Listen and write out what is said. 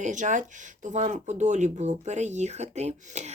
Переїжджати, то вам по долі було переїхати.